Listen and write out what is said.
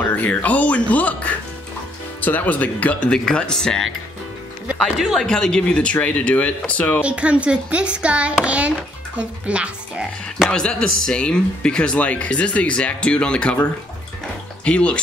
Here. Oh, and look! So that was the Gutsac. I do like how they give you the tray to do it, so. It comes with this guy and his blaster. Now, is that the same? Because, like, is this the exact dude on the cover? He looks